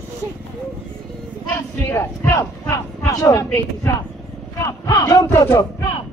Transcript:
Come, sweetheart. Come, come, come, Sure. come, baby, come. Come, come. Njoo mtoto. Come.